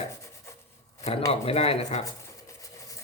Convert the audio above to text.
ขันออกไม่ได้นะครับ